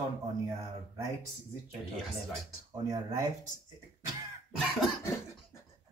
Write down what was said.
On your right, is it right or left? Yes, Right. On your right.